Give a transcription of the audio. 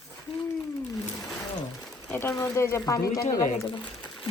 এটার মধ্যে যে পানি টানি রাখা যাবে।